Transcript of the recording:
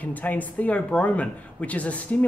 Contains theobromine, which is a stimulant.